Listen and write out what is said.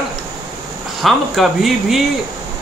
हम कभी भी।